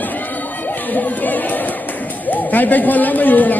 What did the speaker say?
ใครเป็นคนแล้วมาอยู่หลัง